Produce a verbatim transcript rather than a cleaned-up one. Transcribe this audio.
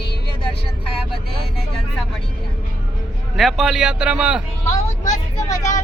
દિવ્ય દર્શન થયા બધે ને જલસા પડી ગયા. નેપાળ યાત્રામાં બહુ જ મસ્ત મજા.